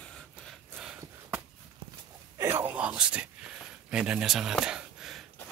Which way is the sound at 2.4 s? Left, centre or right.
Right.